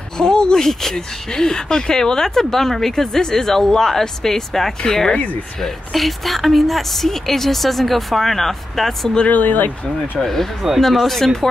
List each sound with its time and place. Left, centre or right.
0.2 s speech: centre
5.1 s speech: left
5.6 s speech: centre
9.3 s speech: left
10.1 s speech: centre